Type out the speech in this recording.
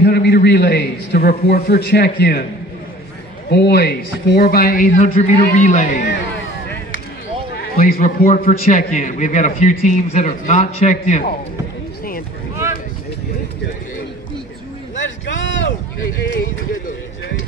800 meter relays to report for check-in. Boys, 4x800 meter relay. Please report for check-in. We've got a few teams that have not checked in. Let's go!